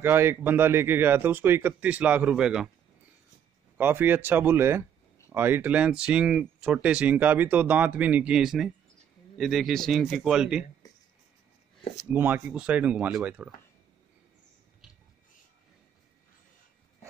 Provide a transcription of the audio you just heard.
का एक बंदा लेके गया था उसको 31 लाख रुपए का। काफ़ी अच्छा बुल है, हाइट लेंथ, सींग, छोटे सींग का भी तो दांत भी नहीं किए इसने। ये देखिए सींग की क्वालिटी, घुमा के कुछ साइड में घुमा ले भाई थोड़ा।